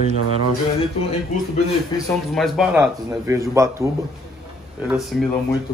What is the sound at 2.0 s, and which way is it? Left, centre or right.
A man's voice, centre.